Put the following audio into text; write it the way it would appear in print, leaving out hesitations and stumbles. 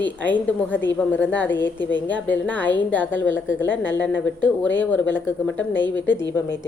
5 முக தீபம் இருந்தால் அதை ஏற்றி வைங்க. அப்படி இல்லைன்னா 5 அகல் விளக்குகளை நல்லெண்ணெய் விட்டு ஒரே ஒரு விளக்குக்கு மட்டும் நெய் விட்டு தீபம் ஏற்றி.